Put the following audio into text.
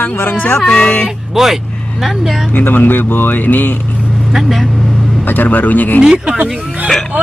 Bareng siapa? Boy. Nanda. Ini teman gue Boy. Ini Nanda. Pacar barunya kayaknya. Anjing.